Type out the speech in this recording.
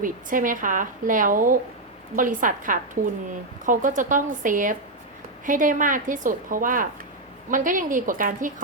วิดใช่ไหมคะ แล้วบริษัทขาดทุนเขาก็จะต้อง save ให้ได้มากที่สุด เพราะว่า มันก็ยังดีกว่าการที่เขา